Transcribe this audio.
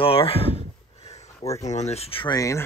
Are working on this train.